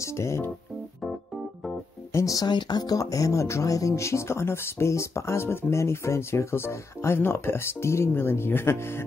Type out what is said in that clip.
Instead. Inside, I've got Emma driving. She's got enough space, but as with many Friends vehicles, I've not put a steering wheel in here.